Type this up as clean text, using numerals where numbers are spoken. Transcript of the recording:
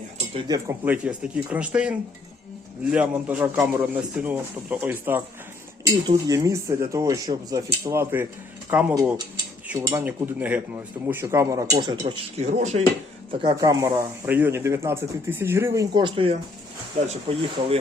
Тобто йде в комплекті ось такий кронштейн для монтажа камери на стіну, тобто ось так. І тут є місце для того, щоб зафіксувати камеру, щоб вона нікуди не гепнулась. Тому що камера коштує трошечки грошей. Така камера в районі 19 тисяч гривень коштує. Далі поїхали.